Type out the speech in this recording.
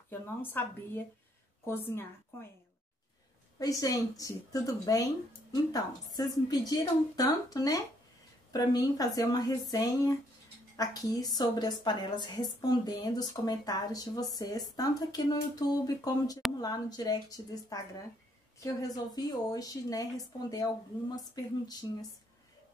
Porque eu não sabia cozinhar com ela. Oi, gente, tudo bem? Então, vocês me pediram tanto, né, pra mim fazer uma resenha aqui sobre as panelas, respondendo os comentários de vocês, tanto aqui no YouTube como lá no direct do Instagram, que eu resolvi hoje, né, responder algumas perguntinhas.